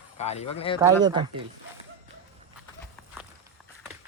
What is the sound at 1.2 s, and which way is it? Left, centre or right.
Speech, centre.